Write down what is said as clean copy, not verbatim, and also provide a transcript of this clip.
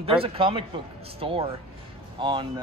There's a comic book store on.